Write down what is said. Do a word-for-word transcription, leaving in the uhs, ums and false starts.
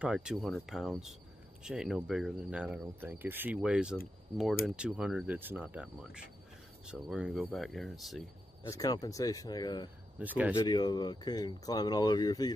Probably two hundred pounds. She ain't no bigger than that, I don't think. If she weighs a, more than two hundred, it's not that much. So we're gonna go back there and see. As compensation, I got a cool This guy's video of a coon climbing all over your feet.